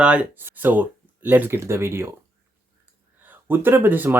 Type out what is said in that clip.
So let's get the video. Uttar Pradesh.